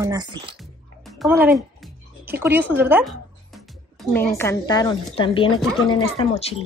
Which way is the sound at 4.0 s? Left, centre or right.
Centre.